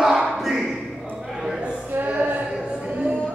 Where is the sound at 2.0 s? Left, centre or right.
Right.